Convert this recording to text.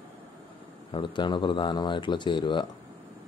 അടുത്താണ് പ്രധാനമായിട്ടുള്ള ചേരുവ.